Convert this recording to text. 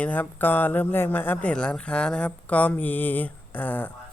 นะครับ ก็เริ่มแรกมาอัปเดตร้านค้านะครับ ก็มี